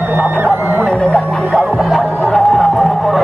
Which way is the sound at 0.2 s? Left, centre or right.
Right.